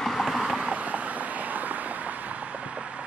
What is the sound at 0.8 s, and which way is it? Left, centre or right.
Vehicle, right.